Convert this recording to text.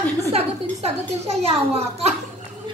Sagutin, sagutin siya, yawa ka.